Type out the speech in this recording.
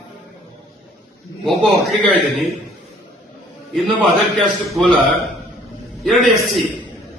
ಒಬ್ಬ ಒಕ್ಕಲಿಗ ಇದ್ದೀನಿ, ಇನ್ನೊಬ್ಬ ಅದರ್ ಕ್ಯಾಸ್ಟ್ ಕೋಲ, ಎರಡು SC.